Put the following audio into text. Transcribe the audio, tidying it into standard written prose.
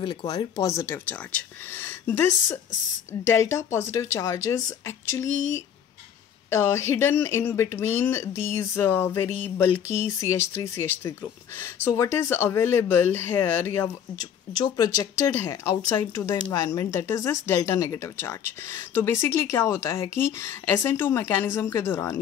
Will acquire positive charge. This delta positive charge is actually hidden in between these very bulky CH3 CH3 group. So what is available here या जो projected है outside to the environment, that is this delta negative charge. तो basically क्या होता है कि SN2 mechanism के दौरान।